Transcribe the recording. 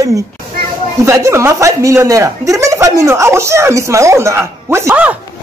Me. If I give Mama 5 million naira, the remaining 5 million, I will share am. It's my own. Ah, wait. Ah.